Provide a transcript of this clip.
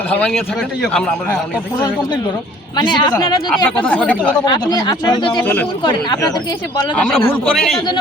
ধারণা নিয়ে থাকেন, আমরা ধারণা নিয়ে থাকি। কমপ্লিট করো। মানে আপনারা যদি একটা আপনার কথা সঠিক নয়। আপনারা যদি একটা ভুল করেন, আপনাদেরকে এসে বলা যাবে না। আমরা ভুল করিনি। সেটার জন্য।